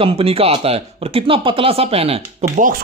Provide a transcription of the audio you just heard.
Company का आता है और कितना पतला सा पेन है। तो बॉक्स